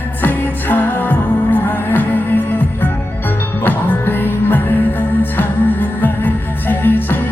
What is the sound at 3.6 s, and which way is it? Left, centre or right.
Music, left.